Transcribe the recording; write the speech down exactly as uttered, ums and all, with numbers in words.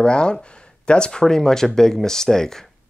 Out, that's pretty much a big mistake.